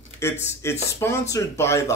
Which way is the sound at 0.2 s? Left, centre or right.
Centre.